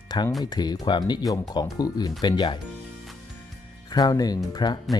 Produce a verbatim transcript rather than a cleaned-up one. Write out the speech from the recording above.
ทั้งไม่ถือความนิยมของผู้อื่นเป็นใหญ่ คราวหนึ่งพระใน